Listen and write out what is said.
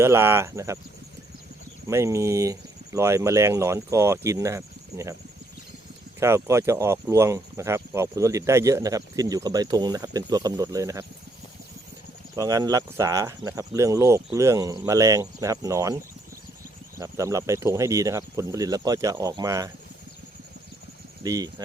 อรานะครับ ไม่มีรอยแมลงหนอนกอกินนะครับนี่ครับ ข้าวก็จะออกรวงนะครับ ออกผลผลิตได้เยอะนะครับ ขึ้นอยู่กับใบธงนะครับ เป็นตัวกำหนดเลยนะครับ เพราะงั้นรักษานะครับ เรื่องโรคเรื่องแมลงนะครับหนอน นะครับสำหรับใบธงให้ดีนะครับ ผลผลิตแล้วก็จะออกมา ดี